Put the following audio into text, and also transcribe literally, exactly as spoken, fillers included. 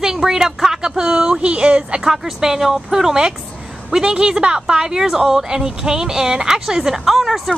Breed of cockapoo. He is a Cocker Spaniel Poodle mix. We think he's about five years old, and he came in actually as an owner.